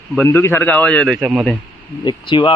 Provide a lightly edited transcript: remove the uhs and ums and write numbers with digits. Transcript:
बंदुकीसारखा आवाज आहे त्याच्यामध्ये एक चिवा.